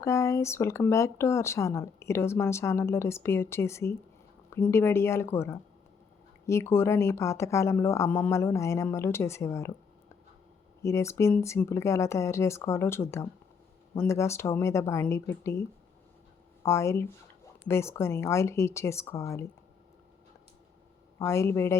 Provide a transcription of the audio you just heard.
Guys, welcome back to our channel. ఈరోజు మన ఛానల్లో రెసిపీ వచ్చేసి పిండి వడియాల కూర. ఈ కూరని పాతకాలంలో అమ్మమ్మలు నాయనమ్మలు చేసేవారు. ఈ రెసిపీని సింపుల్గా ఎలా తయారు చేసుకోవాలో చూద్దాం. ముందుగా స్టవ్ మీద బాండీ పెట్టి ఆయిల్ వేసుకొని ఆయిల్ హీట్ చేసుకోవాలి. ఆయిల్ వేడి.